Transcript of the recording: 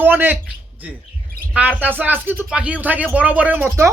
অনেক। জি। আর তাছাড়া আজকে কিন্তু পাখি থাকে বরাবরের মতো।